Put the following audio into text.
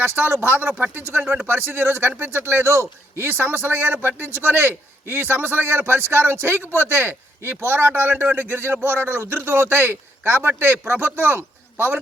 కష్టాలు బాధలు పట్టించుకునేటువంటి పరిస్థితి ఈరోజు కనిపించట్లేదు. ఈ సమస్యలు కానీ పట్టించుకొని ఈ సమస్యలు కానీ పరిష్కారం చేయకపోతే ఈ పోరాటాలు అనేటువంటి గిరిజన పోరాటాలు ఉధృతం అవుతాయి. కాబట్టి ప్రభుత్వం పవన్